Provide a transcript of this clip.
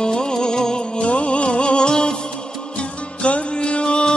Kar.